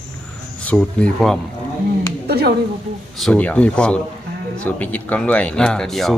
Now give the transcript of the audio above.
สูตรนี้พร้อม ตัวเดียวนี่บ่ปู่ สูตรนี้พร้อม สูตรพิชิตความรวยเหลือตัวเดียว